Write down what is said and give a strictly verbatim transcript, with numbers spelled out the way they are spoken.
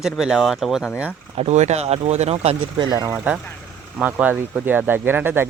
కంచనపల్లి అట్లా పోతుంది. అటు పోయేట అటు పోతేనేమో కంచనపల్లి అనమాట. మాకు అది కొద్దిగా దగ్గర అంటే దగ్గర.